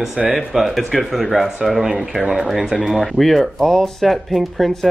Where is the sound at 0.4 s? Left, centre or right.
Centre.